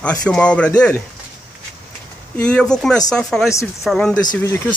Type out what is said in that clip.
A filmar a obra dele. E eu vou começar a falando desse vídeo aqui o